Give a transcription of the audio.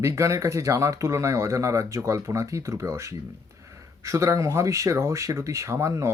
বিজ্ঞানের কাছে জানার তুলনায় অজানা রাজ্য কল্পনাতীত রূপে অসীম। সুতরাং মহাবিশ্বের রহস্যের অতি সামান্য।